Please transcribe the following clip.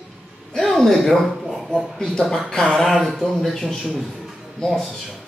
Era um negrão, porra, uma pinta pra caralho, então a mulher tinha um ciúmes dele. Nossa Senhora.